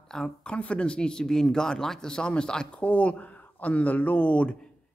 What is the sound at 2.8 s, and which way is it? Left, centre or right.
Speech, left.